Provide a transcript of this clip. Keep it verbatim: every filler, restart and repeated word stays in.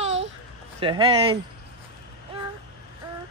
Say hey.